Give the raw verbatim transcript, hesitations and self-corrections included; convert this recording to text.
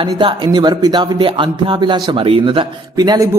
അനിത എന്നിവർ പിതാവിന്റെ അന്ത്യാഭിലാഷം അറിയുന്നത്. പിന്നാലെ.